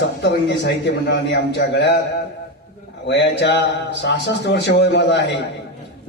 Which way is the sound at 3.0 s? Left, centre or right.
Left.